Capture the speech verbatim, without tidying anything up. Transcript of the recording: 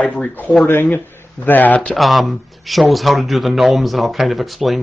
Recording that um, shows how to do the gnomes, and I'll kind of explain.